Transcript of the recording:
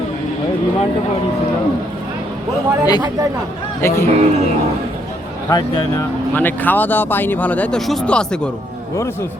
রিমান্ডে পড়েছিল। একই। খাই দেয় না। মানে খাওয়া দাওয়া পাইনি ভালো, তাই তো? সুস্থ আছে গরু? গরু সুস্থ।